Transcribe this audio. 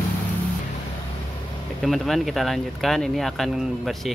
Baik teman-teman, kita lanjutkan. Ini akan bersih.